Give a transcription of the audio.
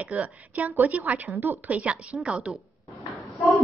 革，将国际化程度推向新高度。